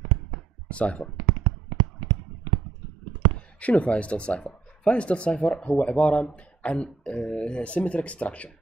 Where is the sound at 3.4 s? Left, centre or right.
Left.